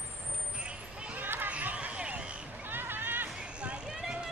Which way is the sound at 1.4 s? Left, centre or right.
Right.